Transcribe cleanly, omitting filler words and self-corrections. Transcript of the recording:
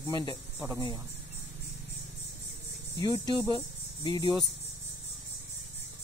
Segment തുടങ്ങുകയാണ്. YouTube videos.